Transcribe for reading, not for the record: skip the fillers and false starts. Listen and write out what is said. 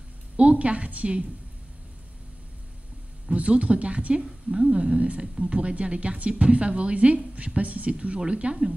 Aux quartiers, aux autres quartiers, on pourrait dire les quartiers plus favorisés, je ne sais pas si c'est toujours le cas, mais